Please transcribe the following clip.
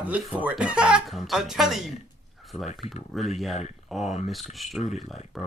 Look for it. I'm telling you. I feel like people really got it all misconstrued. Like, bro.